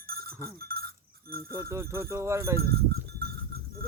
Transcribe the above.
ठो ठो ठो ठो वरडायचं.